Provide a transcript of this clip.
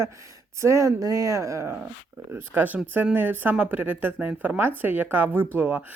Це не, скажімо, це не сама пріоритетна інформація, яка виплила.